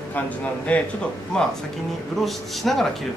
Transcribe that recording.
感じなんで、ちょっとまあ先にブローしながら切る。